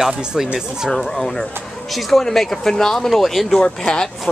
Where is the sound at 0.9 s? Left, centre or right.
Centre.